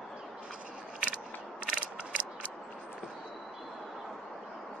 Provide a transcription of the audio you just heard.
(no speech)